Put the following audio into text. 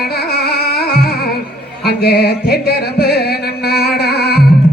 அங்க தெற்கரம்பு நன்னாடா.